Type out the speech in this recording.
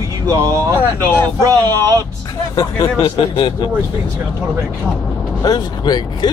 You are not right. That fucking never sleeps. He always thinks he's going to pull a bit of cunt. Who's